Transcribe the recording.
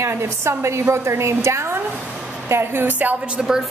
And if somebody wrote their name down, that who salvaged the bird.